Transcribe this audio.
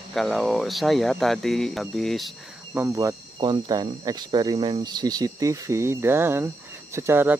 Kalau saya tadi habis membuat konten eksperimen CCTV dan secara